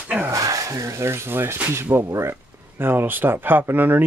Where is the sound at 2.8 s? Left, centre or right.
Right.